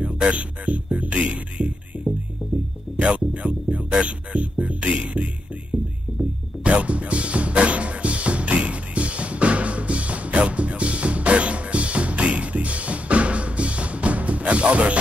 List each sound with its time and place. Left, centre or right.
0.0 s music: right